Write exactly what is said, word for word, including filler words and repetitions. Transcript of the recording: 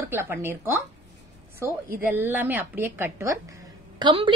ஒர்க்ல பண்ணிருக்கோம். சோ இதெல்லாமே அப்படியே cut work complete.